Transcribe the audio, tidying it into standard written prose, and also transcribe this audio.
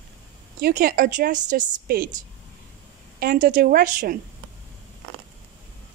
You can adjust the speed and the direction.